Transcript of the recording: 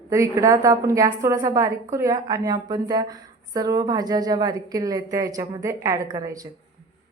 तर इकडं आता आपण गॅस थोडासा बारीक करूया आणि आपण त्या सर्व भाज्या ज्या बारीक केलेल्या आहेत त्या याच्यामध्ये ॲड करायच्या.